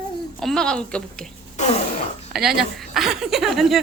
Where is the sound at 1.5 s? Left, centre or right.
Left.